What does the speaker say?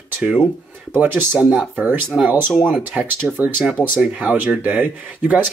too. But let's just send that first. And I also want to text her, for example, saying, how's your day? You guys